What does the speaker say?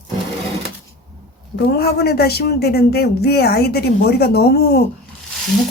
너무 화분에다 심으면 되는데 위에 아이들이 머리가 너무